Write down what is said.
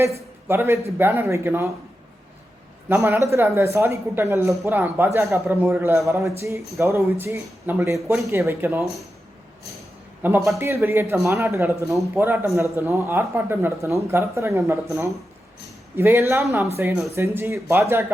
வரவேற்று பேனர் வைக்கணும். நம்ம நடத்துகிற அந்த சாதி கூட்டங்களில் பூரா பாஜக பிரமுகர்களை வர வச்சு கௌரவிச்சு நம்மளுடைய கோரிக்கையை வைக்கணும். நம்ம பட்டியல் வெளியேற்ற மாநாடு நடத்தணும், போராட்டம் நடத்தணும், ஆர்ப்பாட்டம் நடத்தணும், கருத்தரங்கம் நடத்தணும். இவையெல்லாம் நாம் செய்யணும். செஞ்சு பாஜக.